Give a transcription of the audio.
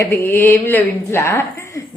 అయితే ఏమి లేవు ఇంట్లో.